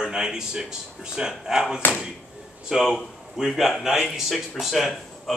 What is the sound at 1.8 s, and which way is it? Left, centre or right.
Speech, left.